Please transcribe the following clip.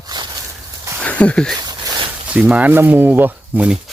สิหมานน้ำหมูบ่มื้อนี้